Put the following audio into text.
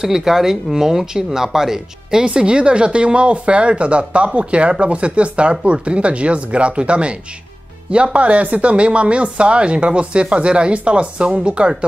Clicar em Monte na parede. Em seguida, já tem uma oferta da Tappocare para você testar por 30 dias gratuitamente. E aparece também uma mensagem para você fazer a instalação do cartão.